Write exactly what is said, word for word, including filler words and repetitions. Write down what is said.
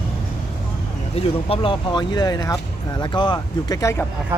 จะอยู่ตรงป้อมรอพออย่างนี้เลยนะครับอ่าแล้วก็อยู่ใกล้ๆกับอาคาร